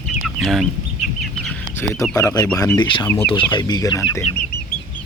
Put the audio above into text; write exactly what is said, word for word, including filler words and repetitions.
Yan. So ito para kay Bahandi Shamo to, sa kaibigan natin.